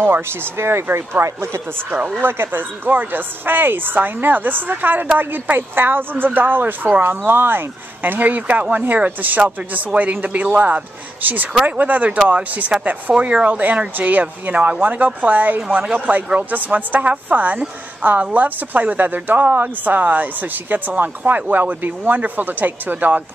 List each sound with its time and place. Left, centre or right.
0.0 s speech: right
1.2 s speech: right
2.1 s a woman's voice: right
8.2 s a woman's voice: right
13.1 s a woman's voice: right